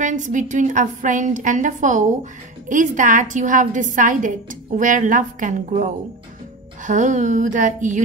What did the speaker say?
Difference between a friend and a foe is that you have decided where love can grow. Oh, the